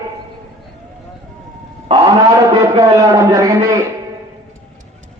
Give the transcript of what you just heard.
ఆనాడు తీసుకువెళ్ళడం జరిగింది.